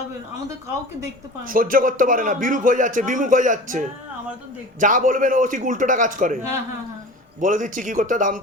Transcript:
আমাদের কাউকে দেখতে পায় না। সহ্য করতে পারে না, বিরূপ হয়ে যাচ্ছে, বিমুখ হয়ে যাচ্ছে। হ্যাঁ, আমার তো দেখতে যা বলবেন ও ঠিক উল্টোটা কাজ করে। হ্যাঁ হ্যাঁ হ্যাঁ। বলে দিচ্ছি কি করতে, ধাম।